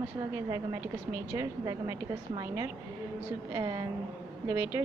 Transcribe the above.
Muscle हो गया, zygomaticus major, zygomaticus minor, levator.